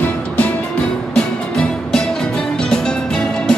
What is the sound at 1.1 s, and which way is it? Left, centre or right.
Music, centre.